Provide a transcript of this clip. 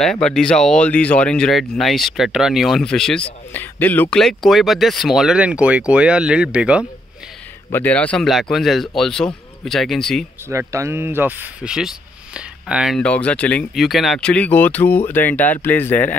But these are all these orange red nice tetra neon fishes. They look like koi, but they're smaller than koi. Koi are a little bigger, but there are some black ones as also, which I can see. So there are tons of fishes and dogs are chilling. You can actually go through the entire place there.